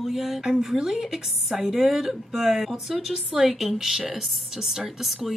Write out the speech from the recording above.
Yet. I'm really excited, but also just like anxious to start the school